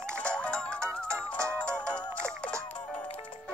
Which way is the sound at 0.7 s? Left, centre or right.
Right.